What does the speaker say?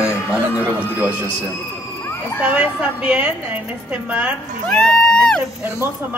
많은 여러분들이 와주셨어요. Esta vez también en este mar, vinieron, en este hermoso mar.